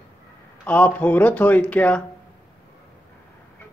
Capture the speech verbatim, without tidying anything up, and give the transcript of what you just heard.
आप औरत हो क्या?